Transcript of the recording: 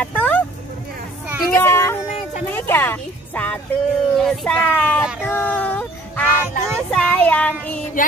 Satu, dua, tiga. Satu, satu, aku sayang ibu.